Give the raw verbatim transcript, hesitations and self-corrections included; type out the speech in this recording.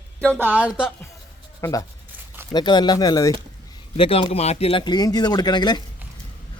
ഏറ്റവും താഴത്തെ കണ്ട, ഇതൊക്കെ നല്ല നല്ലത്. ഇതൊക്കെ നമുക്ക് മാറ്റിയെല്ലാം ക്ലീൻ ചെയ്ത് കൊടുക്കണമെങ്കിൽ.